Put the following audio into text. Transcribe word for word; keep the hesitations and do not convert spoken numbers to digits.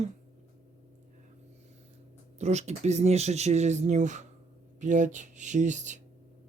Трошки пізніше, через днів п'ять-шість.